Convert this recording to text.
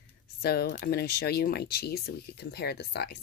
So I'm going to show you my cheese so we could compare the size.